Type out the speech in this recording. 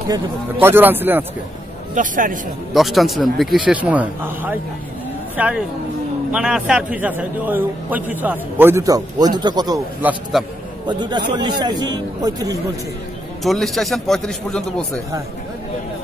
কজোড় আনছিলেন আজকে? 10টা আনিছিলাম। 10টা আনছিলেন, বিক্রি শেষ মনে হয়? মানে আর 4 পিস আছে, ওই পিসও আছে। ওই দুটো কত লাস্ট দাম? ওই দুটো 40 চাইছি, 35 বলছে। 40 চাইছেন, 35 পর্যন্ত বলছে। হ্যাঁ।